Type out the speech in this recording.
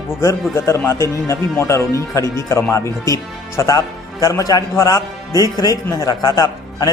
ભૂગર્ભ ગટર માટેની નવી મોટરોની ખરીદી કરવામાં આવી હતી, છતાં કર્મચારી દ્વારા દેખરેખ ન રખાતા અને